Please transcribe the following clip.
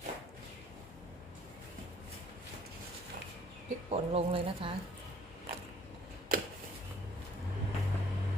พริกป่นลงเลยนะคะ